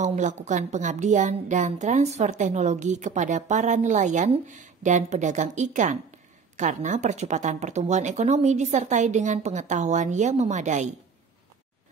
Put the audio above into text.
Mau melakukan pengabdian dan transfer teknologi kepada para nelayan dan pedagang ikan, karena percepatan pertumbuhan ekonomi disertai dengan pengetahuan yang memadai.